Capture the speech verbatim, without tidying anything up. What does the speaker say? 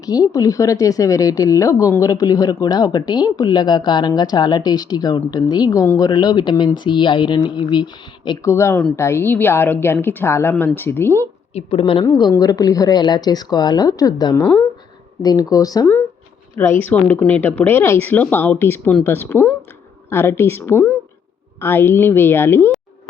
పులిహోర చేసే వెరైటీల్లో గోంగూర పులిహోర కూడా ఒకటి. పుల్లగా, కారంగా చాలా టేస్టీగా ఉంటుంది. గోంగూరలో vitamin C, iron ఇవి ఎక్కువగా ఉంటాయి. ఇవి ఆరోగ్యానికి చాలా మంచిది. ఇప్పుడు మనం గోంగూర పులిహోర ఎలా చేసుకోవాలో చూద్దాము. దీనికోసం రైస్ వండుకునేటప్పుడే రైస్లో పావు టీ స్పూన్ పసుపు, అర టీ స్పూన్ ఆయిల్ని వేయాలి.